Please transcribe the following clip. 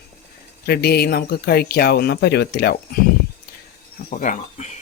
റെഡിയായി നമുക്ക് കഴിക്കാവുന്ന പരുവത്തിലാവും. അപ്പോൾ കാണാം.